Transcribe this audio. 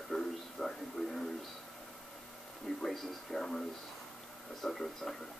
Vacuum cleaners, braces, cameras, etc., etc.